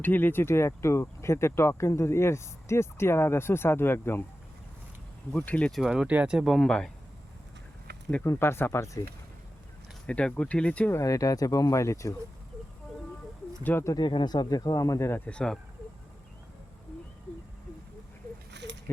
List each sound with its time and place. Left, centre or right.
0.0 s speech: left
5.4 s speech: centre
5.7 s speech: centre
6.4 s speech: centre
8.2 s speech: left
10.1 s speech: centre
10.9 s speech: left
13.6 s speech: left
13.9 s speech: left
15.3 s speech: centre